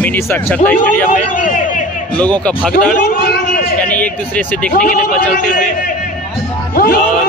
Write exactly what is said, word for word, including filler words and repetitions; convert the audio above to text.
Mini साक्षरता stadium में लोगों का भगदड़, यानी एक दूसरे से देखने के लिए मचलते हुए और।